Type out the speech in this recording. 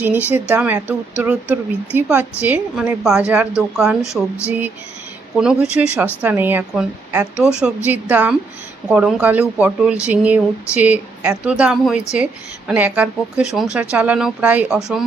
জিনিসের দাম এত উত্তরোত্তর বৃদ্ধি পাচ্ছে, মানে বাজার, দোকান, সবজি কোনো কিছুই সস্তা নেই এখন। এত সবজির দাম, গরমকালেও পটল, ঝিঙে, উচ্ছে এত দাম হয়েছে, মানে একার পক্ষে সংসার চালানো প্রায় অসম্ভব।